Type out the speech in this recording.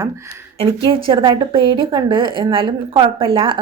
എനിക്ക് ചെറുതായിട്ട് പേടിയൊക്കെ ഉണ്ട്, എന്നാലും കുഴപ്പമില്ല.